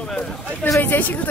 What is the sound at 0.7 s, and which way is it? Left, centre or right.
Speech, left.